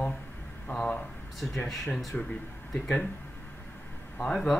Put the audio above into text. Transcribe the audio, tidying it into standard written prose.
Suggestions will be taken. However,